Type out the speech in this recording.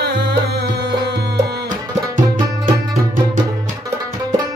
(no speech)